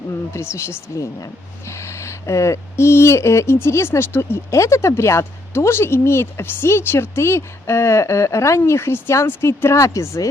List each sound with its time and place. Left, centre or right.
0.3 s speech: left